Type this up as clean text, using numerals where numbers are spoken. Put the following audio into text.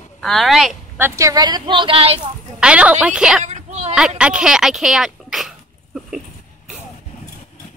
All right, let's get ready to pull, guys. I can't. I can't.